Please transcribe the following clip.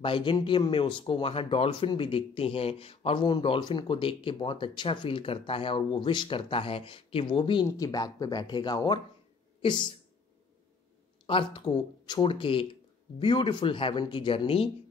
Byzantium में उसको वहाँ डॉल्फिन भी दिखती हैं और वो उन डॉल्फिन को देख के बहुत अच्छा फील करता है और वो विश करता है कि वो भी इनकी बैक पे बैठेगा और इस अर्थ को छोड़ के ब्यूटीफुल हेवन की जर्नी।